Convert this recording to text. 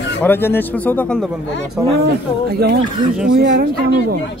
Qora aka, nechi pul savdo qildi buni bozor? Assalomu alaykum. Aka, 10,5 kami bor.